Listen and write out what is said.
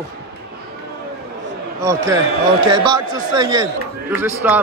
Okay, back to singing. Because this time.